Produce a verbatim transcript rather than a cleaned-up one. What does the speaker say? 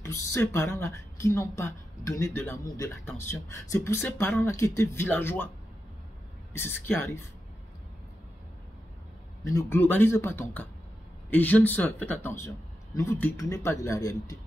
Pour ces parents-là qui n'ont pas donné de l'amour, de l'attention. C'est pour ces parents-là qui étaient villageois. Et c'est ce qui arrive. Mais ne globalise pas ton cas. Et jeune soeur, faites attention. Ne vous détournez pas de la réalité.